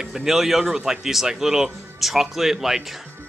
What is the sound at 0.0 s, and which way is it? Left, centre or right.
Speech, centre.